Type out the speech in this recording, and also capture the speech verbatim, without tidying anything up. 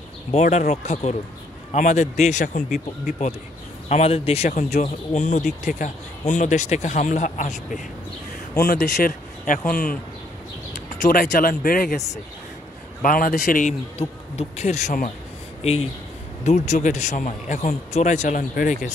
Border রক্ষা করুন। আমাদের দেশ এখন বিপদে, আমাদের দেশ এখন অন্য দিক থেকে, অন্য দেশ থেকে হামলা আসবে, অন্য দেশের এখন চোরাই চালান বেড়ে গেছে। বাংলাদেশের এই দুঃখের সময়, এই দুর্যোগের সময় এখন চোরাই চালান বেড়ে গেছে।